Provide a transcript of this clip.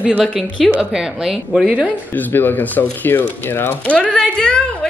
Be looking cute, apparently. What are you doing? You just be looking so cute, you know? What did I do?